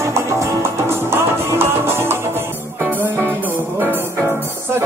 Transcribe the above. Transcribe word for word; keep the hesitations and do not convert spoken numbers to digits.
कई लोगों का।